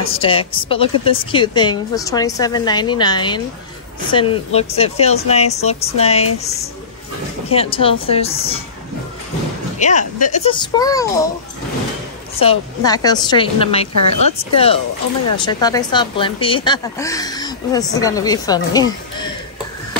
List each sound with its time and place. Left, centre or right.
0.1 s speech: centre
7.5 s speech: centre
9.8 s speech: left
12.4 s speech: centre